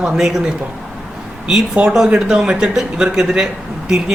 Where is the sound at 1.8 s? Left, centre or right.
Centre.